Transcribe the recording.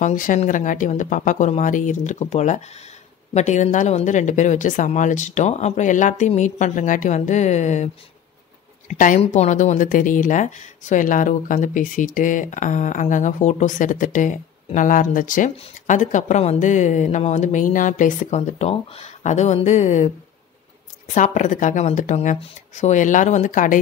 ஃபங்க்ஷனுங்கிறங்காட்டி வந்து பாப்பாவுக்கு ஒரு மாதிரி இருந்திருக்கு போல். பட் இருந்தாலும் வந்து ரெண்டு பேரும் வச்சு சமாளிச்சிட்டோம். அப்புறம் எல்லாத்தையும் மீட் பண்ணுறங்காட்டி வந்து டைம் போனதும் வந்து தெரியல. ஸோ எல்லோரும் உட்காந்து பேசிட்டு அங்கங்கே ஃபோட்டோஸ் எடுத்துகிட்டு நல்லா இருந்துச்சு. அதுக்கப்புறம் வந்து நம்ம வந்து மெயினான பிளேஸுக்கு வந்துட்டோம். அது வந்து சாப்பிட்றதுக்காக வந்துட்டோங்க. ஸோ எல்லோரும் வந்து கடை.